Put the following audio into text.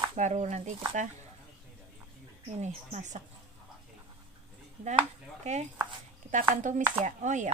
Baru nanti kita ini masak. Dan oke, kita akan tumis ya. Oh iya,